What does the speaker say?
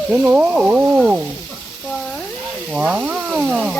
Yun oh. Wow.